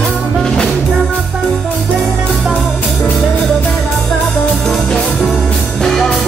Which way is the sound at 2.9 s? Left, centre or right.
Centre.